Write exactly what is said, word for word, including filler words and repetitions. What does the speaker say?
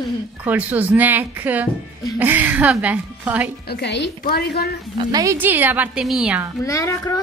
Col suo snack. Vabbè, poi. Ok, Porygon. Ma li giri da parte mia. Un Heracross.